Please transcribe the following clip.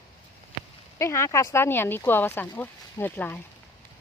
ไปหาคาสตาเนียนดีกว่าว่าสันโอ้ยเหงือดหลาย